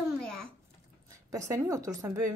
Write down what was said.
Bəs sən niyə oturursan? Böyümüsən.